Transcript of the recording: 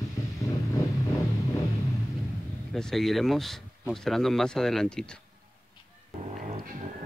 Les seguiremos mostrando más adelantito.